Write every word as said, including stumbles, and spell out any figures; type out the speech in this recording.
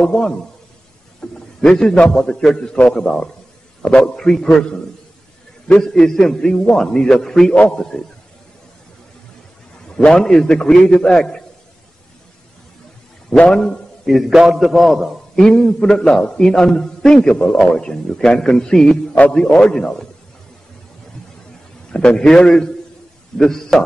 One. This is not what the churches talk about, about three persons. This is simply one. These are three offices. One is the creative act. One is God the Father, infinite love, in unthinkable origin. You can't conceive of the origin of it. And then here is the Son.